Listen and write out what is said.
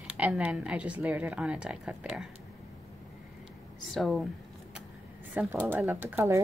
And then I just layered it on a die cut there. So simple. I love the color.